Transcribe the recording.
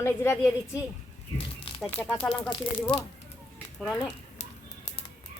জিরা দিয়ে দিচ্ছি, চারটা কাঁচা লঙ্কা চিড়ে দিব ফোড়নে।